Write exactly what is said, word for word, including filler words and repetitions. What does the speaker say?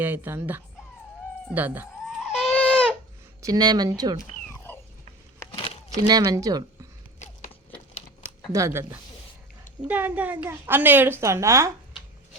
అవుతుందా? దా దా, చిన్నయ్య మంచోడు, చిన్నయ్య మంచోడు. దా దా దా దా దా దా. అన్న ఏడుస్తాడా?